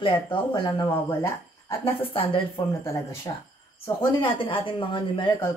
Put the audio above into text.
Kompleto, walang nawawala, at nasa standard form na talaga siya. So, kunin natin ating mga numerical.